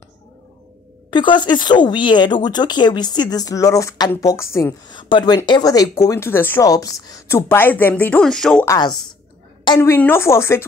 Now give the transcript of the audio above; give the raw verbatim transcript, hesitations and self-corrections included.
Because it's so weird ukuthi, okay, we see this lot of unboxing, but whenever they go into the shops to buy them, they don't show us. And we know for a fact.